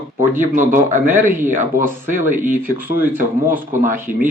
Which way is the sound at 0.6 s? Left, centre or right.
Right.